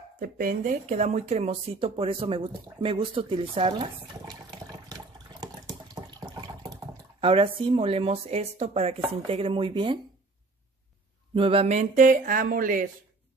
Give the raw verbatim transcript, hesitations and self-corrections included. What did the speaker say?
Depende, queda muy cremosito, por eso me, me gusta utilizarlas. Ahora sí, molemos esto para que se integre muy bien. Nuevamente a moler.